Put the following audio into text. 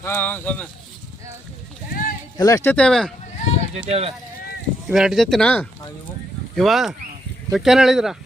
ಹಾಂ ಸ್ವಾಮಿ. ಎಲ್ಲ ಎಷ್ಟು ಜೊತೆ ಅವೆ? ಜೊತೆ ಅವೆ. ಇವೆರಡು ಜೊತೆನಾ? ಇವ ಇವಕ್ಕೇನು ಹೇಳಿದ್ರ?